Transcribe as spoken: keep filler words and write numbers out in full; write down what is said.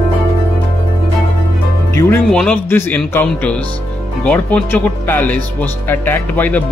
During one of these encounters, Garh Panchkot Palace was attacked by the